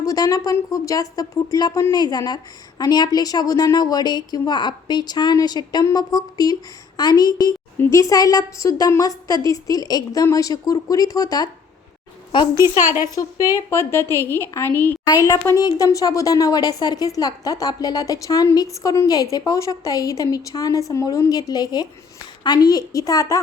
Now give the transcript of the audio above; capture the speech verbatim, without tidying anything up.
साबुदाणा पण खूप जास्त फुटला पण नाही जाणार आणि आपले साबुदाणा वडे किंवा आप्पे छान असे टम्म फुगतील आणि दिसायला सुद्धा मस्त दिसतील, एकदम असे कुरकुरीत होतात. अगदी साध्या सोपे पद्धत ही आणि खायला पण एकदम साबुदाणा वड्यासारखेच लागतात. आपल्याला आता छान मिक्स करून घ्यायचे. पाहू शकता इथं मी छान असं मळून घेतलंय हे आणि इथं आता.